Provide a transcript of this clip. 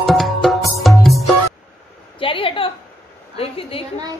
Cherry हटो, देखियो देखियो।